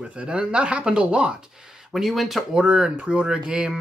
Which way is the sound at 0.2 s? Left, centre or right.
Right.